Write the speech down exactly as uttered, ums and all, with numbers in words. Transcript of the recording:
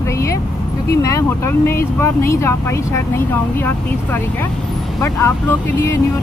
रही है, क्योंकि मैं होटल में इस बार नहीं जा पाई, शायद नहीं जाऊंगी, आज तीस तारीख है। बट आप लोगों के लिए न्यू।